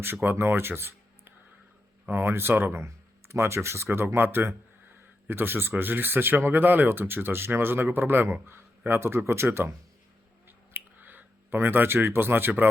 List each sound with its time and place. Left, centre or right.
0.0 s speech: right
2.8 s speech: right
10.8 s a sound: right